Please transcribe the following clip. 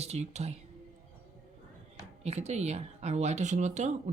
যুক্ত হয় এক্ষেত্রে ইয়ার, আর ওয়াইটা শুধুমাত্র।